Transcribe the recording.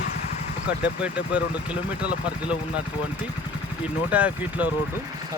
ఒక 70-72 కిలోమీటర్ల పరిధిలో ఉన్నటువంటి ఈ 150 ఫీట్ల రోడ్డు.